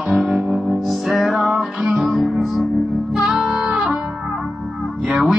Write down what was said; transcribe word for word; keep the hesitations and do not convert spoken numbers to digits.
Set our keys. Yeah, we.